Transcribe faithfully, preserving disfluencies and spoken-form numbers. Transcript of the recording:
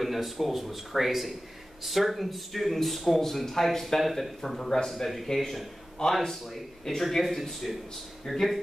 In those schools was crazy. Certain students, schools, and types benefit from progressive education. Honestly, it's your gifted students. Your gifted